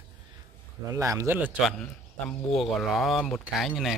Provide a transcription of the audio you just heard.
Nó làm rất là chuẩn. Tăm bua của nó một cái như này.